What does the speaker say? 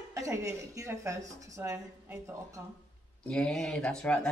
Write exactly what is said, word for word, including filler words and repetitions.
Okay, yeah, you go first, because I ate the oka. Yeah, that's right.